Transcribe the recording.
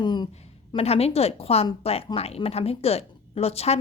มันทำให้เกิดความแปลกใหม่ มันทำให้เกิดรสชาติ